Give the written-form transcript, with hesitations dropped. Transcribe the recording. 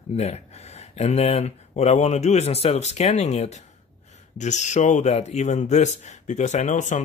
There. And then what I want to do is, instead of scanning it, just show that even this, because I know